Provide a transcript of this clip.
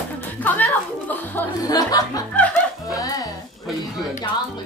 카메라 보고 왜? 우리 이거 야한 거.